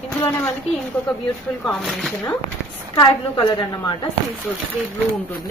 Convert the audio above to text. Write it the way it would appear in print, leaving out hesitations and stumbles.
ఇందులోనే మనకి ఇంకొక beautiful combination sky blue colour అన్నమాట. సీ బ్లూ ఉంటుంది.